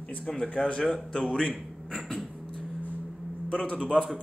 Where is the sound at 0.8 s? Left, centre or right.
Centre.